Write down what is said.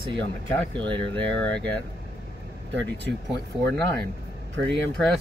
See on the calculator there, I got 32.49. Pretty impressive.